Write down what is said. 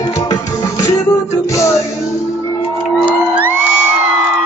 Живу тобою.